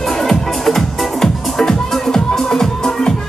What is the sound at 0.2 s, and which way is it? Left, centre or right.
Music, centre.